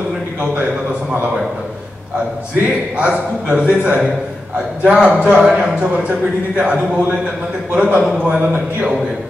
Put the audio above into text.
लग्न टिकवता येतात असं मला वाटतं, जे आज खूप गरजेचं आहे. ज्या आमच्या आणि आमच्या वरच्या पिढीने ते अनुभवलंय त्यांना ते परत अनुभवायला नक्की आवडेल.